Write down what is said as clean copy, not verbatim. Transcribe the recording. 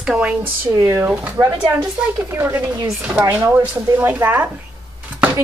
Going to rub it down just like if you were going to use vinyl or something like that. You can